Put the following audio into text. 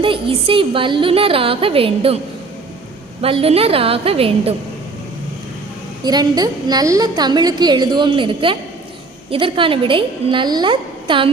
இசை வல்லுனராக வேண்டும். வல்லுனராக வேண்டும். 2, நல்ல தமிழுக்கு எழுதுவோம்னு இருக்கு. இதற்கான விடை நல்ல.